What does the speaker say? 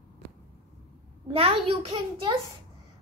Now you can just